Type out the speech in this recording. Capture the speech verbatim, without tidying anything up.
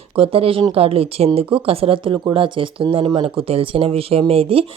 కొత్త రేషన్ కార్డులు ఇచ్చేందుకు కసరత్తులు కూడా చేస్తుందని మనకు తెలిసిన విషయమే ఇది.